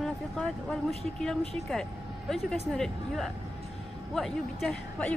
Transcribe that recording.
Munafiqat wal musyrikin wal musyrikat. Don't you guys know that what you